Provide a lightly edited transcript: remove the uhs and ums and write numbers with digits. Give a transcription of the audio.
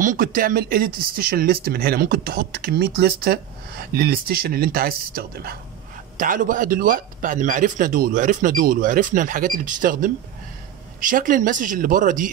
ممكن تعمل edit station list من هنا، ممكن تحط كمية لستة لل station اللي انت عايز تستخدمها. تعالوا بقى دلوقتي بعد ما عرفنا دول وعرفنا دول وعرفنا الحاجات اللي بتستخدم، شكل ال message اللي بره دي.